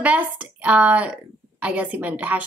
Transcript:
Best, I guess he meant